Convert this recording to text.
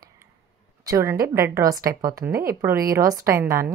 చూడండి, bread roast అయిపోతుంది. ఇప్పుడు ఈ రోస్ట్ అయిన దాన్ని